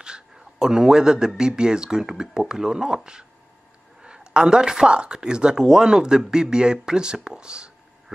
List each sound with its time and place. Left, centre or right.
0.0 s speech: centre